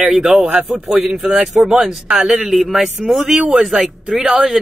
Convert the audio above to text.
There you go. Have food poisoning for the next 4 months. Literally, my smoothie was like $3.